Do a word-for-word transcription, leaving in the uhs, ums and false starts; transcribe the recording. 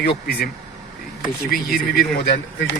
Yok bizim. iki bin yirmi bir model Peugeot.